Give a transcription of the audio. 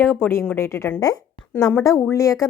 പൊടിയും കൂടെ ഇട്ടിട്ടുണ്ട്. നമ്മുടെ ഉള്ളിയൊക്കെ.